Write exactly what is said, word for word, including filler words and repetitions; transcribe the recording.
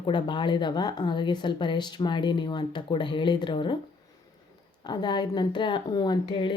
ಕೂಡ ಭಾಳ ಇದಾವೆ, ಹಾಗಾಗಿ ಸ್ವಲ್ಪ ರೆಸ್ಟ್ ಮಾಡಿ ನೀವು ಅಂತ ಕೂಡ ಹೇಳಿದ್ರು ಅವರು. ಅದಾದ ನಂತರ ಹ್ಞೂ ಅಂಥೇಳಿ.